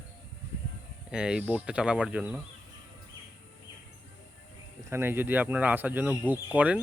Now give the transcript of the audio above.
এই বোটটা চালাবার জন্য। এখানে যদি আপনারা আসার জন্য বুক করেন।